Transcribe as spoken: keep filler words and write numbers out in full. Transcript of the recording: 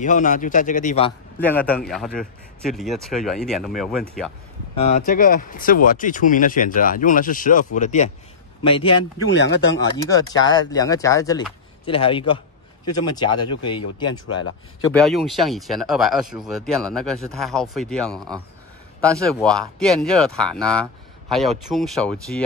以后呢，就在这个地方亮个灯，然后就就离着车远一点都没有问题啊。嗯、呃，这个是我最聪明的选择啊，用的是十二伏的电，每天用两个灯啊，一个夹在，两个夹在这里，这里还有一个，就这么夹着就可以有电出来了，就不要用像以前的二百二十伏的电了，那个是太耗费电了啊。但是我电热毯呐、啊，还有充手机。